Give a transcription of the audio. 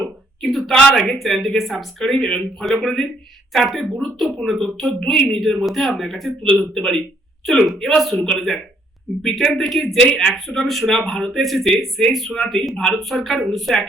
কিন্তু তার আগে চ্যানেলটিকে সাবস্ক্রাইব এবং ফলো করে দিন, যাতে গুরুত্বপূর্ণ তথ্য 2 মিনিটের মধ্যে আপনার কাছে তুলে ধরতে পারি। চলুন এবার শুরু করা যাক। ব্রিটেন থেকে যেই 100 টন সোনা ভারতে এসেছে, সেই সোনাটি ভারত সরকার 1900।